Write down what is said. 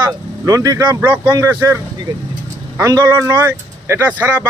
Nandigram block কংগ্রেসের আন্দোলন নয়, এটা সারা।